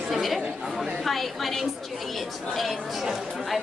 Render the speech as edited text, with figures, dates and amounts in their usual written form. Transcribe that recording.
Hi, my name's Juliet and I'm